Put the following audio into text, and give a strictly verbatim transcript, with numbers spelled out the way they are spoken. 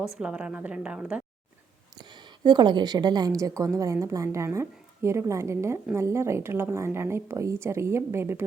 Rose ഫ്ലവറാണ് അതിലുണ്ടാവുന്നത്. ഇത് കൊളകേഷ്യയുടെ lime ജക്കോ എന്ന് പറയുന്ന പ്ലാന്റാണ്. ഈ ഒരു പ്ലാന്റിന്റെ നല്ല റേറ്റുള്ള പ്ലാന്റാണ്. ഇപ്പോൾ ഈ ചെറിയ ബേബി.